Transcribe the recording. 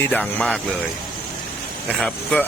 นี่ดังมากเลย นะครับ ก็